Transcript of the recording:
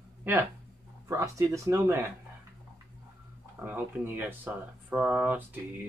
Yeah, Frosty the Snowman. I'm hoping you guys saw that. Frosty.